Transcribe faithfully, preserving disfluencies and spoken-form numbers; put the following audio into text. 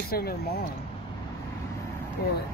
Their mom. Or.